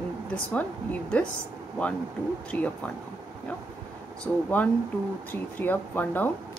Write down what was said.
This one, leave this, 1 2 3 up 1 down. Yeah, so 1 2 3 3 up 1 down.